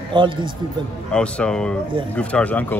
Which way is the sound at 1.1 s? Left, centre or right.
Centre.